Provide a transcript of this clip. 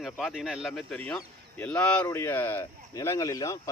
இங்கே பார்த்தீங்கன்னா எல்லாமே தெரியும். எல்லாருடைய நிலங்களிலும்.